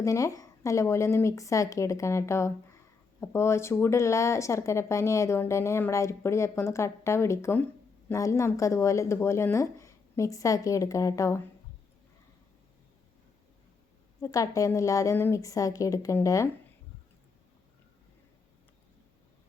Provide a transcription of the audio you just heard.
ഇതിനെ നല്ലപോലെ ഒന്ന് മിക്സാക്കി എടുക്കണം കേട്ടോ. അപ്പോൾ ചൂടുള്ള ശർക്കരപ്പാനി ആയതുകൊണ്ട് തന്നെ നമ്മുടെ അരിപ്പൊടി ചിലപ്പോൾ ഒന്ന് കട്ട പിടിക്കും. എന്നാലും നമുക്കതുപോലെ ഇതുപോലെ ഒന്ന് മിക്സാക്കി എടുക്കാം കേട്ടോ. കട്ടയൊന്നുമില്ലാതെ ഒന്ന് മിക്സാക്കി എടുക്കണ്ടേ.